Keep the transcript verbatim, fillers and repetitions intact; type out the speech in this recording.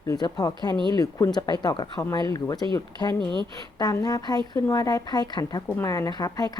หรือจะพอแค่นี้หรือคุณจะไปต่อกับเขาไหมหรือว่าจะหยุดแค่นี้ ตามหน้าไพ่ขึ้นว่าได้ไพ่ขันธกุมารนะคะไพ่